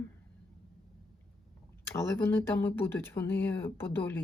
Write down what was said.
Але вони там і будуть, вони по долі.